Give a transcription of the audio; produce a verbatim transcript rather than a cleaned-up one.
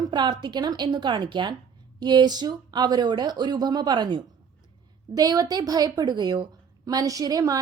പ്രാർത്ഥിക്കണം എന്നു കാണിക്കാൻ യേശു അവരോട് ഒരു ഉപമ പറഞ്ഞു. ദൈവത്തെ ഭയപ്പെടുകയോ മനുഷ്യരെ.